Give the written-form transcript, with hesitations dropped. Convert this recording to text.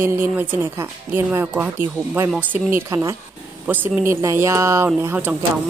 လဵၼ်းလဵၼ်းဝႆႉၸိူင်ႉၼႆၶႃႈ။ လဵၼ်းဝႆႉၵေႃႈ ႁဝ်းတေႁူမ်ႇဝႆႉမွၵ်ႈ 10 မိၼိတ်ႉၶႃႈၼႃႇ။ ပေႃး 10 မိၼိတ်ႉၼႆယဝ်ႉၼႆ ႁဝ်းၸင်ႇၵွႆႈဢဝ်